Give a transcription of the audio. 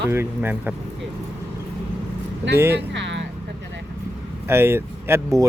คือแมนครับ โอเค นี้ นั่งถ่ากันก็ได้ค่ะ ไอแอดบู